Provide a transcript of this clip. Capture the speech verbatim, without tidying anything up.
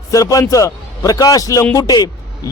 Sarpanch Prakash Langute.